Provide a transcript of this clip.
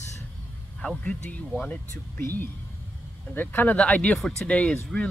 How good do you want it to be? And the kind of the idea for today is really